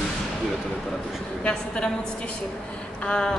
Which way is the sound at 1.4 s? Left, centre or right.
Centre.